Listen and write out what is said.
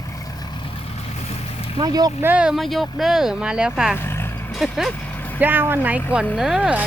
มายกเด้อมายกเด้อมาแล้วค่ะ จะเอาอันไหนก่อนเนอะ